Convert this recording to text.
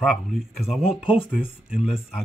Probably, because I won't post this unless I